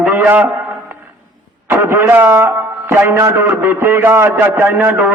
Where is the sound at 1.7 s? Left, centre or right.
Right.